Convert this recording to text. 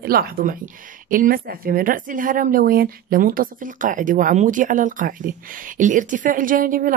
لاحظوا معي المسافة من رأس الهرم لوين؟ لمنتصف القاعدة وعمودي على القاعدة. الارتفاع الجانبي.